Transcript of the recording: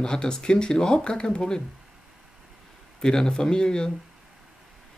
Hat das Kindchen überhaupt gar kein Problem. Weder in der Familie,